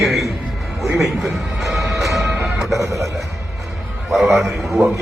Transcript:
உரிமை பெண் கொண்டவர்கள் அல்ல, வரலாற்றை உருவாக்கி.